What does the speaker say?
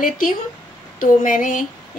लेती हूँ। तो मैंने